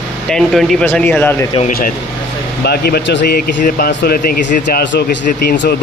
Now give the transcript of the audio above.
10-20% ही हज़ार लेते होंगे शायद। बाकी बच्चों से ये किसी से 500 लेते हैं, किसी से 400, किसी से 300।